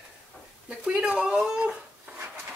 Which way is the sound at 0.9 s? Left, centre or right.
Centre.